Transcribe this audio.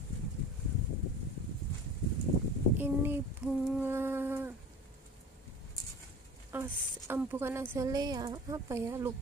Ini bunga bukan azalea, apa ya, lupa.